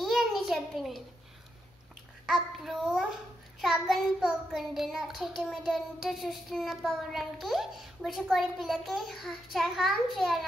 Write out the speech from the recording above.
అని చెప్పింది. అప్పుడు సగం పోకుండా చెట్టు మీద ఎంత చూస్తున్న పావురానికి బుజ్జికోడి పిల్లకి సహాయం చేయాలి.